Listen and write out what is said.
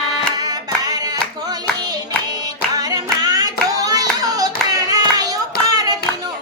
બાર ખોલીને ઘરમાં જોયું, તણાયું પરધીનું.